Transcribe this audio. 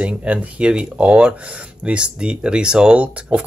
And here we are with the result. Of